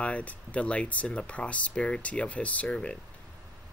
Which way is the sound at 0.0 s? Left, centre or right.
Centre.